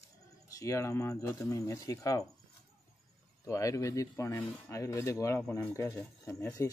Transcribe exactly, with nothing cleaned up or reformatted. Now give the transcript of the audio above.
શિયાળામાં જો તમે મેથી ખાઓ તો આયુર્વેદિક પણ એમ આયુર્વેદિકવાળા પણ એમ કહે છે કે મેથી.